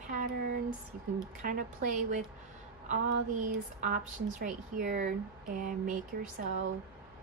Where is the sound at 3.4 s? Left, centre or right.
Right.